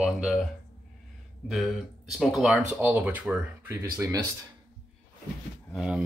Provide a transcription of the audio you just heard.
On the smoke alarms, all of which were previously missed.